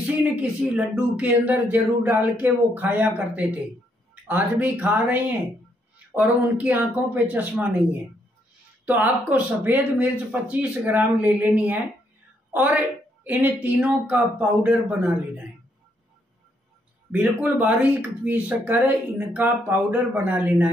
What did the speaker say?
किसी न किसी लड्डू के अंदर जरूर डाल के वो खाया करते थे, आज भी खा रहे हैं और उनकी आंखों पे चश्मा नहीं है। तो आपको सफ़ेद मिर्च 25 ग्राम ले लेनी है और इन तीनों का पाउडर बना लेना है, बिल्कुल बारीक पीस कर इनका पाउडर बना लेना है।